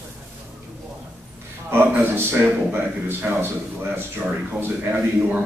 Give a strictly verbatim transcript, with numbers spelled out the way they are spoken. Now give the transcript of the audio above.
Bob has a sample back at his house in a glass jar. He calls it Abby Normal.